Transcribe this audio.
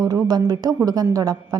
ಅವರು ಬಂದುಬಿಟ್ಟು ಹುಡುಗನ ದೊಡ್ಡಪ್ಪ.